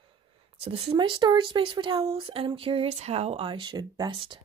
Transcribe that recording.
So this is my storage space for towels, and I'm curious how I should best